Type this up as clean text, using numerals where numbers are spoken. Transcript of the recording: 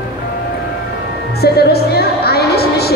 Seterusnya, Eilish Michelle.